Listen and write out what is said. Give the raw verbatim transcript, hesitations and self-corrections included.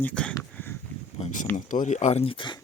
Арніка. Маємо санаторій Арніка.